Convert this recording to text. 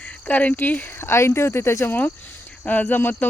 कारण की आईन ते होते त्याच्यामुळं जमत नव्हतं.